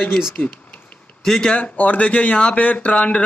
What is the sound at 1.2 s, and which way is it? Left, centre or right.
Speech, centre.